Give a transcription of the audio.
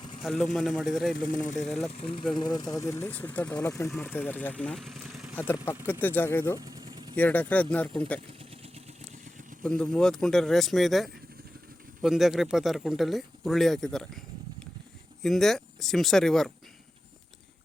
ಅಲ್ಲೂ ಮನೆ ಮಾಡಿದ್ದಾರೆ, ಇಲ್ಲೂ ಮನೆ ಮಾಡಿದ್ದಾರೆ. ಎಲ್ಲ ಫುಲ್ ಬೆಂಗಳೂರಲ್ಲಿ ತಗೊಂಡು ಇಲ್ಲಿ ಸುತ್ತ ಡೆವಲಪ್ಮೆಂಟ್ ಮಾಡ್ತಾಯಿದ್ದಾರೆ ಜಾಗನ. ಆ ಥರ ಪಕ್ಕದ ಜಾಗ ಇದು. 2 ಎಕರೆ 16 ಕುಂಟೆ. ಒಂದು 30 ಕುಂಟೆ ರೇಷ್ಮೆ ಇದೆ, 1 ಎಕರೆ 26 ಕುಂಟೆಲಿ ಹುರುಳಿ ಹಾಕಿದ್ದಾರೆ. ಹಿಂದೆ ಸಿಂಸ ರಿವರ್.